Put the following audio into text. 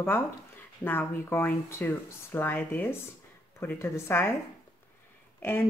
About. Now we're going to slide this, put it to the side, and